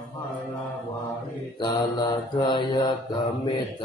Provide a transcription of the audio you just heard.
Kālakañjā mettā.